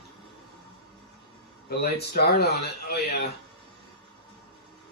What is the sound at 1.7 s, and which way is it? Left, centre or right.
Speech, left.